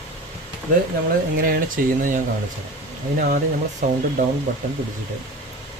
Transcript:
ഇത് നമ്മൾ എങ്ങനെയാണ് ചെയ്യുന്നത് ഞാൻ കാണിച്ചത്. അതിനാദ്യം നമ്മൾ sound down button പിടിച്ചിട്ട്.